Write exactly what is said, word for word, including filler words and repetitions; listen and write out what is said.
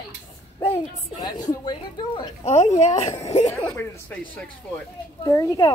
Thanks. That's the way to do it. Oh, yeah. Everybody to stay six foot. There you go.